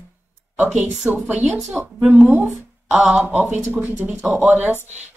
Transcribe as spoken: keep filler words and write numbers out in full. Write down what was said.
Okay, so for you to remove um, or for you to quickly delete all orders,